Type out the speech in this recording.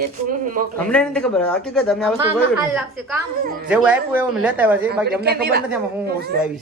અમને નથી ખબર હકીકત, અમે આ વસ્તુ જોયું નથી. હાલ લાગશે કામ. જેવું આપ્યું એવું અમે લેતા આવ્યા છે, બાકી અમને ખબર નથી આમાં શું વસ્તુ આવી.